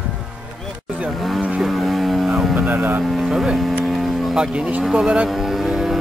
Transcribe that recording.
Yerden uçuş yapıyoruz. Ha, o kadar rahat. Tabii. Ha, genişlik olarak.